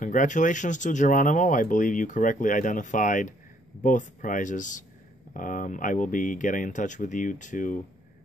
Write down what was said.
Congratulations to Geronimo. I believe you correctly identified both prizes. I will be getting in touch with you to